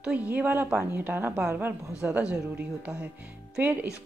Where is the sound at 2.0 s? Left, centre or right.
Centre.